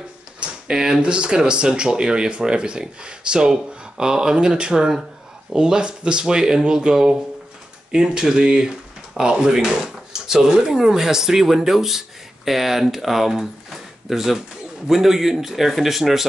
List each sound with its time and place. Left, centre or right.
0.4 s typing: right
1.0 s speech: right; by 16.3 s centre